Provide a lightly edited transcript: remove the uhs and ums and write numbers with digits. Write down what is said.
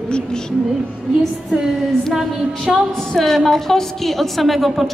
Jest z nami ksiądz Małkowski od samego początku.